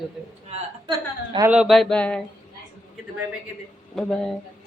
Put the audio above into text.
Hello, bye bye. Bye bye.